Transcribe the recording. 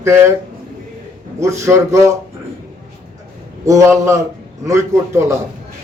ত্যাগ, উৎসর্গ ও আল্লাহর নৈকট্য লাভ।